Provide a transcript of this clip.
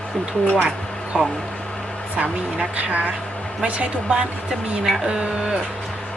คุณทวดของ สามีนะคะ ไม่ใช่ทุกบ้านที่จะมีนะเออ